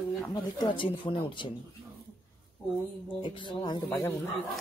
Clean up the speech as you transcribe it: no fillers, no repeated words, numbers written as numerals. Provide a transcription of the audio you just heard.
আমরা দেখতে পাচ্ছি ফোনে উঠছেন। একটু সময় আমি তো বাজাবো না।